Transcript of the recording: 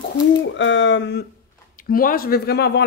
Du coup, moi, je vais vraiment avoir